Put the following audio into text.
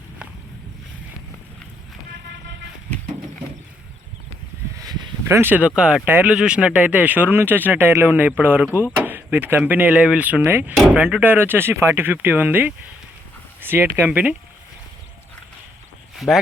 Friends, ఇది ఒక టైర్లు చూసినట్టయితే షోరూమ్ నుంచి వచ్చిన టైర్లే ఉన్నాయి ఇప్పటి వరకు, with company alloy wheels ఉన్నాయి. ఫ్రంట్ టైర్ వచ్చేసి 40/50 ఉంది, సియట్ కంపెనీ. బ్యాక్.